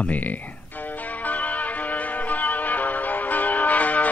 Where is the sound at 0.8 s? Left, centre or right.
Left.